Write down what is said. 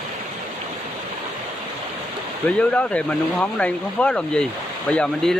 Phía dưới đó thì mình cũng không nên có phá làm gì. Bây giờ mình đi.